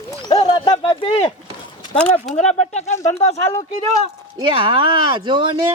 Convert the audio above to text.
એ રાધા ભાભી, તમે ભૂંગળા બટાકાનો ધંધો ચાલુ કર્યો? એ હા, જો ને.